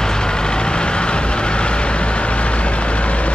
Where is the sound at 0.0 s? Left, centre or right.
Centre.